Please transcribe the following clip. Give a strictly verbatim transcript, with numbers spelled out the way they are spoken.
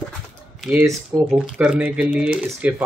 ये इसको हुक करने के लिए इसके।